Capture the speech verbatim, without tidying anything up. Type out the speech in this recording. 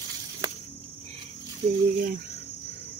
Ya llegué.